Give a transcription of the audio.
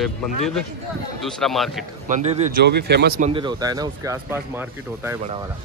मंदिर, दूसरा मार्केट। मंदिर जो भी फेमस मंदिर होता है ना, उसके आसपास मार्केट होता है बड़ा वाला।